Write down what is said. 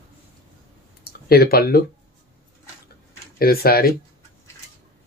இது பல்லு, இது சாரி.